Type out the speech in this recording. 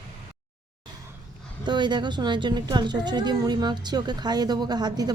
তো এই দেখো, সোনার জন্য একটু আলু চচ্চড়ি দিয়ে মুড়ি মাখছি, ওকে খাইয়ে দেবো, ওকে হাত দিতে।